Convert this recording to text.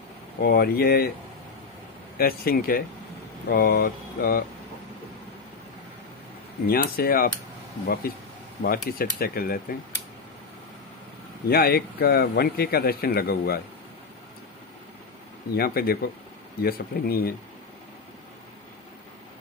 और ये S sink है। और यहाँ से आप वापस बाहर की साइड चेक कर लेते हैं। यहाँ एक 1K का रेजिस्टेंस लगा हुआ है। यहाँ पे देखो ये सप्लाई नहीं है।